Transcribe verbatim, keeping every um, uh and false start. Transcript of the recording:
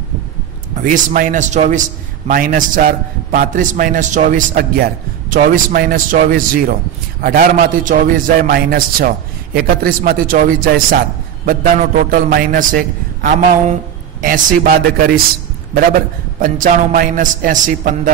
વીસ માઇનસ ચોવીસ માઇનસ ચાર, પાંત્રીસ માઇનસ ચોવીસ અગિયાર, ચોવીસ માઇનસ ચોવીસ જીરો, અઢારમાંથી ચોવીસ જાય માઇનસ છ, એકત્રીસમાંથી ચોવીસ જાય સાત, બધાનો ટોટલ માઇનસ એક. આમાં હું એંસી બાદ કરીશ, બરાબર? પંચાણું માઇનસ એંસી પંદર.